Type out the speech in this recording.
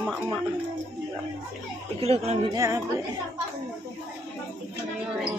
Mak-mak. Iki lho klambine apik.